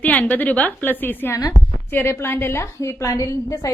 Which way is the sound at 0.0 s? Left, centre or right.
Left.